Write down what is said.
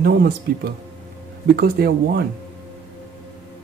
Enormous people, because they are one.